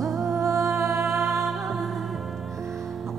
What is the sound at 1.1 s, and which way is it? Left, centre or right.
Music, centre.